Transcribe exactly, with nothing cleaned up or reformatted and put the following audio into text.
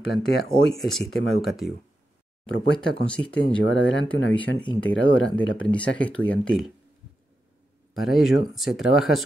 Plantea hoy el sistema educativo. La propuesta consiste en llevar adelante una visión integradora del aprendizaje estudiantil. Para ello, se trabaja.